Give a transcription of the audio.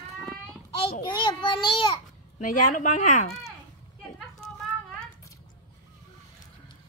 អេជួយប៉ុនេះ ណែយ៉ានោះបងហៅ។